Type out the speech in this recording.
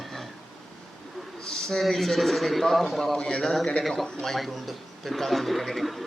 சரி சரி சரி, பார்ப்போம் பார்ப்போம், ஏதாவது கிடைக்கும், வாய்ப்பு உண்டு, பிற்காலத்தில் கிடைக்கும்.